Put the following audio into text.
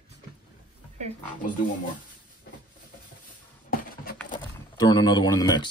Here. Let's do one more. Throwing another one in the mix.